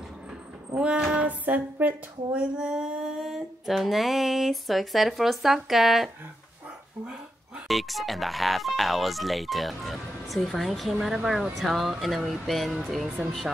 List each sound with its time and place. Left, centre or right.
0.7 s speech: centre
2.6 s speech: centre
7.6 s speech: centre